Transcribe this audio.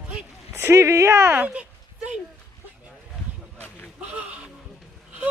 ცივია?